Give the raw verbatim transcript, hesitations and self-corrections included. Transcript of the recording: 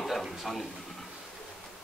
たらもうさんねん。